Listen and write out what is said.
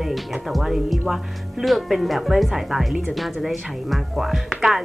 อย่างเงี้ยแต่ว่าลิลลี่ว่าเลือกเป็นแบบแว่นสายตาลิลลี่จะน่าจะได้ใช้มากกว่า การ